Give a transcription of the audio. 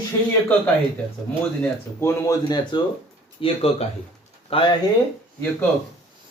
हे एकक आहे त्याचं मोजण्याचं. कोण मोजण्याचं एकक आहे. काय आहे? एकक.